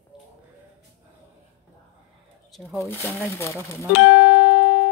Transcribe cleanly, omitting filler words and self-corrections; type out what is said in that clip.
Chỉ hậu ít cho lên bỏ ra hậu nó.